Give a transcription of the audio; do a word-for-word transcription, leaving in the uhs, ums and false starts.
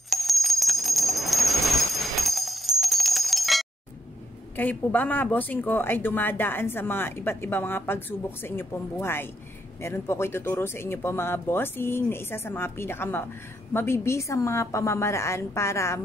Kayo po ba mga bossing ko ay dumadaan sa mga iba't ibang mga pagsubok sa inyo pong buhay? Meron po ko ituturo sa inyo po mga bossing na isa sa mga pinaka mabibisang mga pamamaraan para